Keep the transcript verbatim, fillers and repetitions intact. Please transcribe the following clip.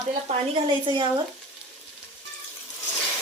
आपल्याला पाणी घालायचं यावर.